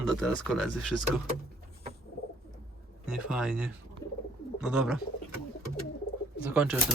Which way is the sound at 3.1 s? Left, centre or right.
Centre.